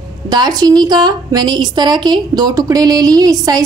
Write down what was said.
दालचीनी का मैंने इस तरह के 2 टुकड़े ले लिए इस साइज।